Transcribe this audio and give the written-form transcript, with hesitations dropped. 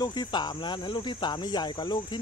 ลูกที่ 3 แล้วนะลูกที่ 3 นี่ใหญ่กว่าลูกที่